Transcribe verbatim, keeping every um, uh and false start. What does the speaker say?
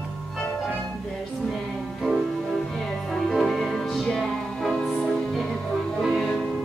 There's men everywhere, jazz everywhere.